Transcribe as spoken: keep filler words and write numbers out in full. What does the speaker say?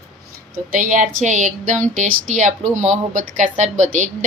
તો તૈયાર છે એકદમ ટેસ્ટી આપણું મોહબ્બત કા શરબત એકદમ.